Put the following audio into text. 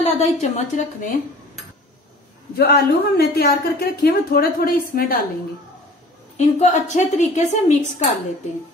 आधा ही चम्मच रख रहे हैं। जो आलू हमने तैयार करके रखे हैं वो थोड़े थोड़े इसमें डालेंगे। इनको अच्छे तरीके से मिक्स कर लेते हैं।